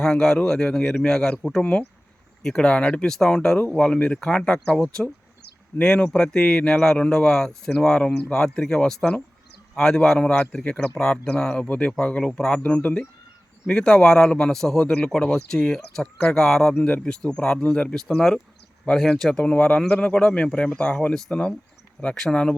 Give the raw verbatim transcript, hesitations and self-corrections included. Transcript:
గారు, అదేవిధంగా యిర్మీయా గారి కుటుంబం ఇక్కడ నడిపిస్తూ ఉంటారు. వాళ్ళు మీరు కాంటాక్ట్ అవ్వచ్చు. నేను ప్రతి నెల రెండవ శనివారం రాత్రికే వస్తాను. ఆదివారం రాత్రికి ఇక్కడ ప్రార్థన, ఉదయం పగలు ప్రార్థన ఉంటుంది. మిగతా వారాలు మన సహోదరులు కూడా వచ్చి చక్కగా ఆరాధన జరిపిస్తూ ప్రార్థనలు జరిపిస్తున్నారు. బలహీన చేత ఉన్న వారందరిని కూడా మేము ప్రేమతో ఆహ్వానిస్తున్నాం. రక్షణ అనుభవం.